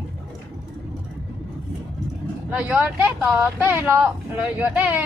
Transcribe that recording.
Lawv yuav dej tom tej los lawv yuav dej.